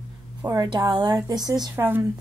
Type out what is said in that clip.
for $1. This is from